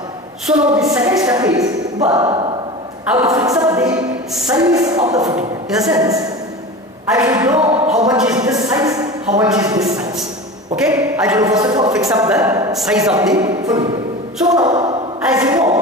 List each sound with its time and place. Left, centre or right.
0.6 s speech: centre
3.1 s speech: centre
3.8 s music: centre
4.5 s speech: centre
5.7 s a woman's voice: centre
5.9 s speech: centre
7.1 s a woman's voice: centre
7.4 s a sound: centre
8.4 s a woman's voice: centre
12.7 s a woman's voice: centre
13.3 s speech: centre